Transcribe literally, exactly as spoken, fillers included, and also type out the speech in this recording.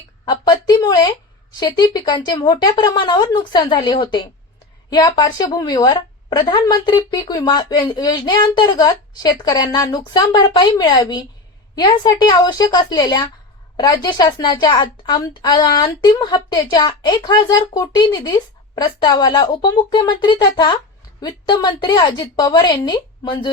आपत्तीमुळे शेती पिकांचे मोठ्या प्रमाणावर नुकसान झाले होते. या पार्श्वभूमीवर प्रधानमंत्री पीक विमा योजनेअंतर्गत शेतकऱ्यांना नुकसान भरपाई मिळावी यासाठी आवश्यक असलेल्या राज्य शासनाच्या अंतिम हप्त्याच्या एक हजार कोटी निधी प्रस्तावाला उपमुख्यमंत्री तथा वित्तमंत्री अजित पवार यांनी मंजुरी.